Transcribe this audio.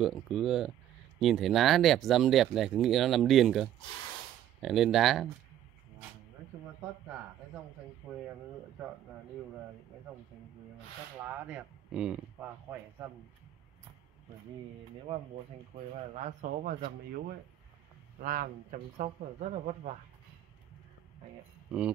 Cứ nhìn thấy lá đẹp, răm đẹp này cứ nghĩ nó làm điên cơ. Lên đá. Nói chung là tất cả cái dòng sanh quế em lựa chọn là đều là những cái dòng sanh quế mà chắc lá đẹp và khỏe dầm. Bởi vì nếu mà mua sanh quế mà lá số mà dầm yếu ấy, làm chăm sóc là rất là vất vả anh ạ. Ừ.